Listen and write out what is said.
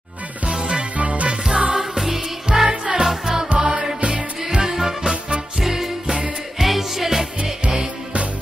Sanki her tarafta var bir düğün. Çünkü en şerefli, en